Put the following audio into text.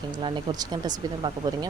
ஓகேங்களா? இன்றைக்கி ஒரு சிக்கன் ரெசிபி தான் பார்க்க போகிறீங்க.